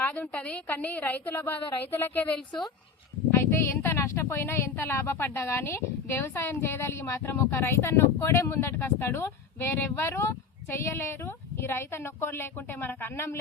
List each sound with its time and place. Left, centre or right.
0.0 s a woman's voice: left
3.3 s speech: left